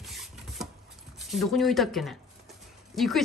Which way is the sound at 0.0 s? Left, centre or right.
Centre.